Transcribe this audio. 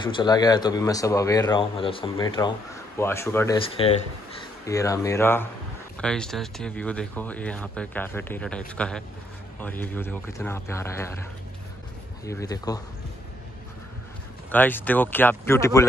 आशू चला गया है तो अभी मैं सब अवेयर रहा हूँ, मतलब समेट रहा हूँ। वो आशू का डेस्क है, ये रहा मेरा। गाइस जस्ट ये व्यू देखो, ये यहाँ पे कैफेटेरिया टाइप्स का है और ये व्यू देखो कितना प्यारा है यार। ये भी देखो गाइस, देखो क्या ब्यूटीफुल।